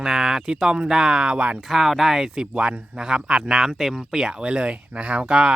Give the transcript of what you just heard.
นาที่ต้อมด้าหว่านข้าวได้ 10 วันนะครับ อัดน้ำเต็มเปี่ยไว้เลยนะครับ ก็